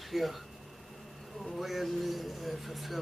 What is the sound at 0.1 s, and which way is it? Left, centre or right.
Speech, centre.